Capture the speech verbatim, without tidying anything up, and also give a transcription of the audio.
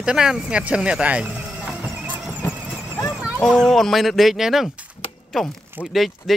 ទៅណាស្ងាត់ឈឹងអ្នកតែឯងអូអូនមិននៅដេកនេះហ្នឹងចំហុយដេកដេក។